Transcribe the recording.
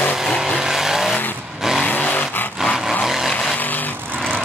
(no speech)